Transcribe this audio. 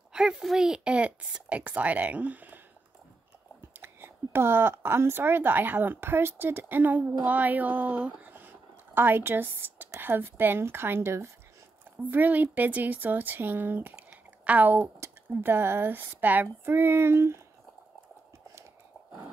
Hopefully it's exciting. But I'm sorry that I haven't posted in a while. I just have been kind of really busy sorting out the spare room.